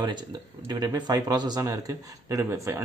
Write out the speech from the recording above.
Average divided by 5 process தானே இருக்குது, divided by 5.